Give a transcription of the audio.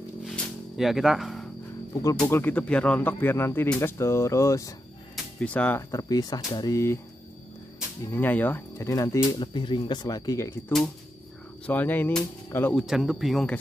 Ya, kita pukul-pukul gitu biar rontok, biar nanti ringkes terus bisa terpisah dari ininya ya. Jadi nanti lebih ringkes lagi kayak gitu. Soalnya ini kalau hujan tuh bingung guys.